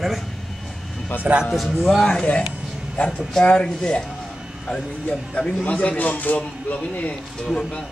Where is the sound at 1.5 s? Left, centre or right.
Centre.